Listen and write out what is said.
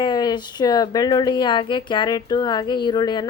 ಬೆಳ್ಳುಳ್ಳಿ ಹಾಗೆ ಕ್ಯಾರೆಟು ಹಾಗೆ ಈರುಳ್ಳಿಯನ್ನು.